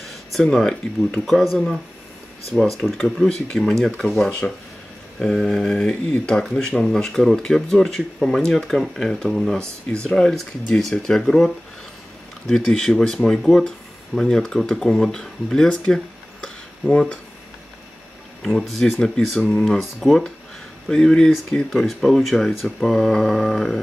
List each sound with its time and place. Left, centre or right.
0.0 s speech: centre
2.8 s speech: centre
9.3 s speech: centre
9.6 s speech: centre
18.4 s speech: centre
21.6 s speech: centre